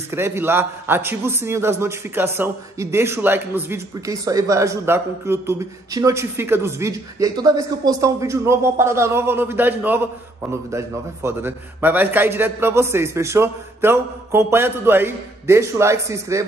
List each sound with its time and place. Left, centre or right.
0.1 s a man's voice: centre